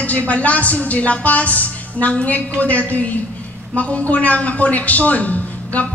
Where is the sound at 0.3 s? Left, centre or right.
Left.